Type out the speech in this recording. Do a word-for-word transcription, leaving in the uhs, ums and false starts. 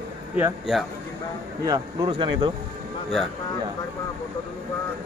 Iya. Ya. Iya, luruskan itu. Ya. Iya.